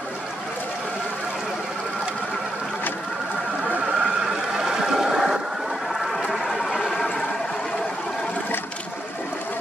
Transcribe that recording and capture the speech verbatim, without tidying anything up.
(no speech)